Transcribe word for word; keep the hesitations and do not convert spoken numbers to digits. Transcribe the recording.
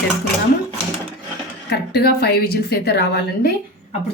చేసుకుందాము. కరెక్ట్గా five whistles అయితే రావాలండి. అప్పుడు.